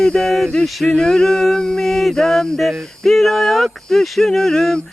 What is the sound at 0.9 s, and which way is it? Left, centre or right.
Mantra, centre.